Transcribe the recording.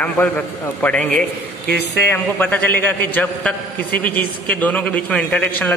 Example पढ़ेंगे कि इससे हमको पता चलेगा कि जब तक किसी भी चीज़ के दोनों के बीच में इंटरेक्शन।